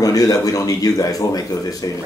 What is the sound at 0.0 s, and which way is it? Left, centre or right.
Speech, left.